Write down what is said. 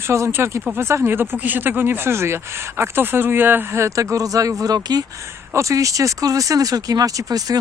Przechodzą ciarki po plecach? Nie, dopóki się tego nie przeżyje. A kto feruje tego rodzaju wyroki? Oczywiście skurwysyny wszelkiej maści.